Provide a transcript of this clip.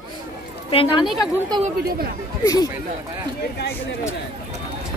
प्रियंका नानी का घूमते हुए वीडियो बना।